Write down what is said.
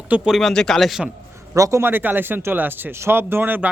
পরিমাণ যে কালেকশন, রকমারি কালেকশন চলে আসছে সব ধরনের।